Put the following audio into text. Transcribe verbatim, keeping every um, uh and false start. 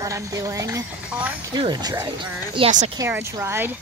What I'm doing. Carriage ride. Yes, a carriage ride.